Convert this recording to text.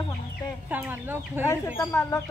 Usted. Está más loco. Ay, está más loco.